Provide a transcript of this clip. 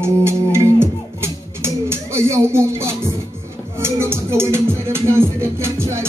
Oh, yo, boombox. No matter when them try, them can't say them can't try.